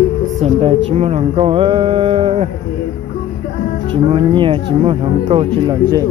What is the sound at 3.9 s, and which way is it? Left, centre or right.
Speech, right.